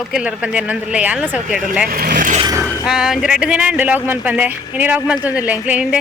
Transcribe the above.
ಸೌಖ್ಯಲ್ಲರ ಪಂದೆ ಅನ್ನೊಂದಿಲ್ಲ ಯಾಲ್ನ ಸೌಖ್ಯ ಇಡುಲ್ಲೆ. ಒಂಜಿ 2 ದಿನ ಉಂಡು ಲಾಗ್ ಮನ್ಪಂದೆ. ಇನಿ ಲಾಗ್ ಮಲ್ತೊಂದಿಲ್ಲ ಎಂಕ್ಲೆ. ಹಿಂದೆ.